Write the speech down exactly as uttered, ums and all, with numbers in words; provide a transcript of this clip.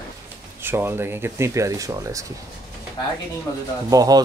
Shawl देखें कितनी प्यारी शॉल है इसकी, है कि नहीं मजेदार? बहुत।